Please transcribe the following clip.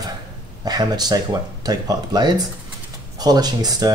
A hammer to take apart the blades, polishing stone.